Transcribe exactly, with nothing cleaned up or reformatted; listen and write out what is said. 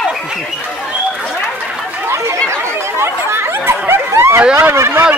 Allá los más.